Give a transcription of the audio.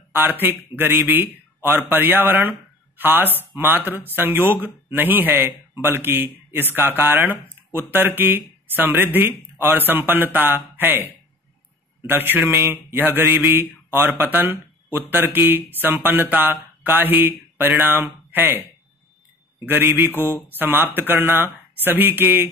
आर्थिक गरीबी और पर्यावरण ह्रास मात्र संयोग नहीं है, बल्कि इसका कारण उत्तर की समृद्धि और संपन्नता है। दक्षिण में यह गरीबी और पतन उत्तर की संपन्नता का ही परिणाम है। गरीबी को समाप्त करना सभी के।